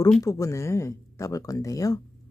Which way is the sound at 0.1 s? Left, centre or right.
Centre.